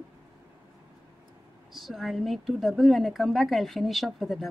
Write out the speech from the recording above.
So I'll make 2 double. When I come back, I'll finish up with a double.